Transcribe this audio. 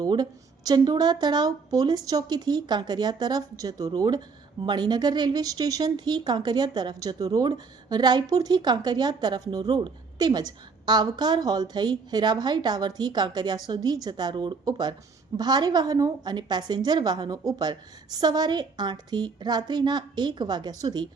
Road, Chandola તળાવ police ચોકીથી Kankaria તરફ જતો રોડ, મણિનગર રેલવે સ્ટેશનથી કાંકરિયા તરફ જતો રોડ, રાયપુરથી કાંકરિયા તરફનો રોડ તેમજ આવકાર હોલ થઈ હીરાભાઈ ટાવરથી કાંકરિયા સુધી જતા રોડ ઉપર ભારે વાહનો અને પેસેન્જર વાહનો ઉપર સવારે 8થી રાત્રિના 1 વાગ્યા સુધી.